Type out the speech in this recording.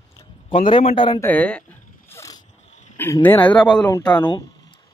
కొందరు ఏమంటారంటే, నేను హైదరాబాద్లో ఉంటాను,